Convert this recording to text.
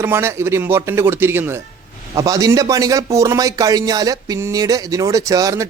മാത്രമാണ് ഇവർ ഇമ്പോർട്ടന്റ് കൊടുത്തിരിക്കുന്നത്. അപ്പോൾ അതിന്റെ പണികൾ പൂർണ്ണമായി കഴിഞ്ഞാൽ പിന്നീട് ഇതിനോട് ചേർന്നിട്ട്.